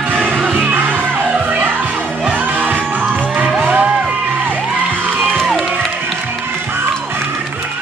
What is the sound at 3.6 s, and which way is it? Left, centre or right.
Music, right.